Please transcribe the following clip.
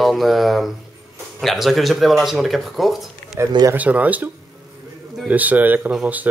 Dan zal ik jullie zo meteen wel laten zien wat ik heb gekocht. En jij gaat zo naar huis toe. Doei. Dus jij kan alvast.